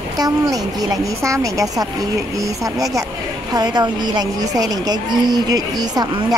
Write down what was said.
今年2023年嘅12月21日，去到2024年嘅2月25日。